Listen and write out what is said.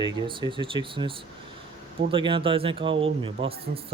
DGS seçeceksiniz. Burada gene Daizenk A olmuyor. Bastığınız.